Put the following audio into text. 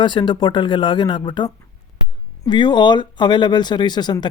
ಸಿಂಧು ಪೋರ್ಟಲ್ಗೆ ಲಾಗಿನ್ ಆಗಿಬಿಟ್ಟು view all available services ಅಂತ.